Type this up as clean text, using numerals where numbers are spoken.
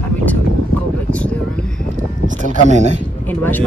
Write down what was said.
I need to go back to the room. Still coming, eh? And wash.